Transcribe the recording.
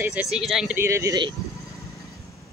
इसे सीख जाएंगे धीरे धीरे।